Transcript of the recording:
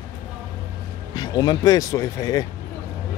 我们被水肥。